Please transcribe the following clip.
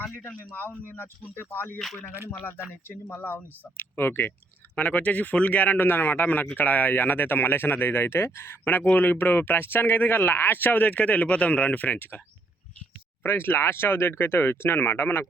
4 లీటర్లు మేము ఆవును మేము నచ్చుకుంటే పాలు ఇవ్వకపోయినా కానీ మళ్ళీ దాన్ని ఎక్స్చేంజ్ మళ్ళీ ఆవుని ఇస్తాం. ఓకే, మనకు వచ్చేసి ఫుల్ గ్యారంటీ ఉందన్నమాట. మనకు ఇక్కడ ఈ అన్నదైతే మలేష్ అన్నది అయితే మనకు ఇప్పుడు ప్రస్తుతానికి అయితే ఇక లాస్ట్ షాప్ దగ్గరికి అయితే వెళ్ళిపోతాం రండి ఫ్రెండ్స్. ఇక friends, last shop దగ్గరికి అయితే వచ్చిన అనమాట మనకు.